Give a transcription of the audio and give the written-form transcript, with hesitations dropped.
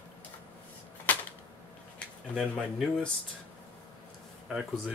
And then my newest acquisition.